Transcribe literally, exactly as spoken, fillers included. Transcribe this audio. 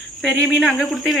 பெரிய மீன் அங்கே கொடுத்தே.